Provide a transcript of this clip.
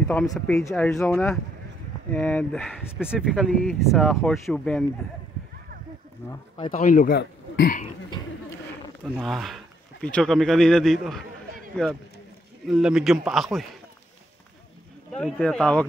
Dito kami sa Page, Arizona, and specifically sa Horseshoe Bend. No? Pakita ko yung lugar. Ito na, picture kami kanina dito. Grabe. Lamig yung paa ko eh. Yung tinatawag.